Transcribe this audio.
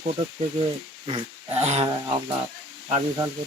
কোর্টের থেকে আপনার পারমিশন।